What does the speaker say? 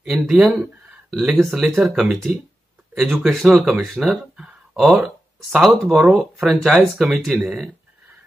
Indian legislature committee, educational commissioner और south बोरो franchise committee ने।